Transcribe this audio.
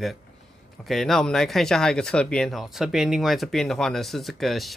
的。OK，那我们来看一下它一个侧边哈，侧边另外这边的话呢是这个小。